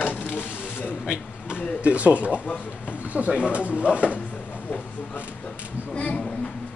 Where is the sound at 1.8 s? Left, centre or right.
Right.